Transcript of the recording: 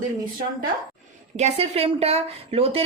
মিশ্রণটা। গ্যাসের ফ্লেমটা লোতে।